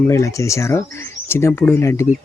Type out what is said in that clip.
ఇలా చేశారు. చిన్నప్పుడు ఇలాంటివి.